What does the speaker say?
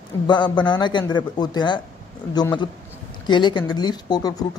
बनाना के अंदर होते हैं, जो मतलब केले के अंदर लीफ स्पॉट और फ्रूट।